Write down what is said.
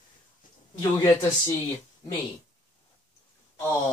You'll get to see me.